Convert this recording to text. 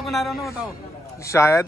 बना रहे हो ना, बताओ। शायद।